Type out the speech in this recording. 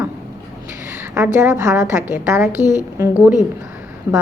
আর যারা ভাড়া থাকে তারা কি গরিব? বা